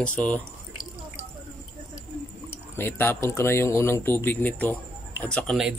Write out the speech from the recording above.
So naitapon ko na yung unang tubig nito at saka na.